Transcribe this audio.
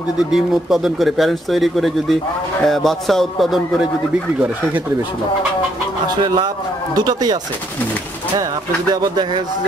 যদি ডিম উৎপাদন করে প্যারেন্টস তৈরি করে যদি বাচ্চা উৎপাদন করে যদি বিক্রি করে, সেক্ষেত্রে বেশি লাভ? আসলে লাভ দুটাতেই আছে। হ্যাঁ, আপনি যদি আবার দেখা যাচ্ছে।